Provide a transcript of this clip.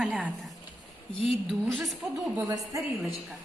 Малята, їй дуже сподобалась тарілочка.